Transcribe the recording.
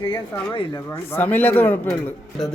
ചെയ്യാൻ സമയമില്ല. സമയമില്ലാത്ത കുഴപ്പമേ ഉള്ളൂ.